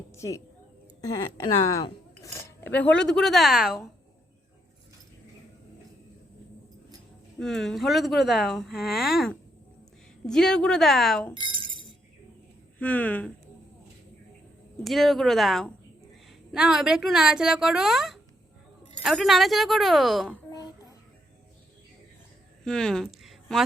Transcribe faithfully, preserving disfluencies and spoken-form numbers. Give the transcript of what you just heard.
দিচ্ছি। হ্যাঁ, নাও, এবার হলুদ গুঁড়ো দাও। হুম, হলুদ গুঁড়ো দাও। হ্যাঁ, জিরের গুঁড়ো দাও। হুম, জিরের গুঁড়ো দাও। না, এবার একটু নাড়াচাড়া করো, আর একটু নাড়াচাড়া করো। হুম।